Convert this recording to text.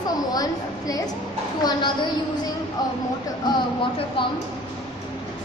From one place to another using a water pump.